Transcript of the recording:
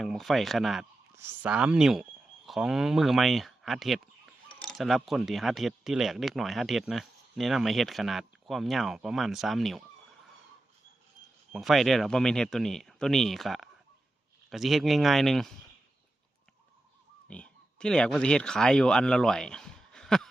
บั้งไฟขนาด 3 นิ้วของมือใหม่หัดเฮ็ด สำหรับคนที่หัดเฮ็ดทีแรก เด็กน้อยหัดเฮ็ดนะ แนะนำให้เฮ็ดขนาดความยาวประมาณ 3 นิ้ว บั้งไฟเด้อล่ะ บ่แม่นเฮ็ดตัวนี้ ตัวนี้ก็สิเฮ็ดง่ายๆ หนึ่ง นี่ ทีแรกว่าสิเฮ็ดขายอยู่อันละ 100